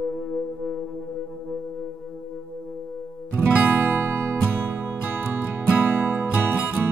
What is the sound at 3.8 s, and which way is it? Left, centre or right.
Music, right.